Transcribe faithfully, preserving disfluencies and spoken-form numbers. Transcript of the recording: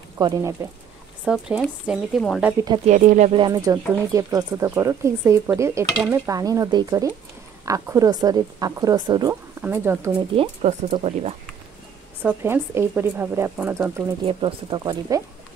କରିନେବେ। Show friends, ଯେମିତି ମଣ୍ଡା ପିଠା ତିଆରି ହେଲା ବେଳେ ଆମେ ଜନ୍ତୁଣିଟିଏ ପ୍ରସ୍ତୁତ କରୁ, ଠିକ୍ ସେହିପରି ଏଠି ଆମେ ପାଣି ନ ଦେଇକରି ଆଖୁ ରସରେ ଆଖୁ ରସରୁ ଆମେ ଜନ୍ତୁଣିଟିଏ ପ୍ରସ୍ତୁତ କରିବା। ସୋ ଫ୍ରେଣ୍ଡସ୍, ଏହିପରି ଭାବରେ ଆପଣ ଜନ୍ତୁଣିଟିଏ ପ୍ରସ୍ତୁତ କରିବେ।